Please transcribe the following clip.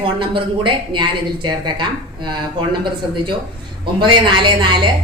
Phone നമ്പറും കൂടെ ഞാനിതിൽ ചേർത്തേക്കാം. ഫോൺ നമ്പർ ശ്രദ്ധിച്ചോ, 944.